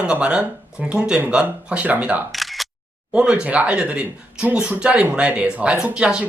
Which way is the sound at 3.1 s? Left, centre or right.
Centre.